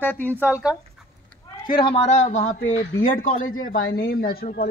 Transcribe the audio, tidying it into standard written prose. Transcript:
है 3 साल का। फिर हमारा वहाँ पे बीएड कॉलेज है, by name national college.